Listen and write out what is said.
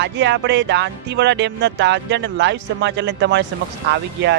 આજે આપણે દાંતીવાડા ડેમના તાજા અને લાઈવ સમાચાર લઈને તમારી સમક્ષ આવી ગયા.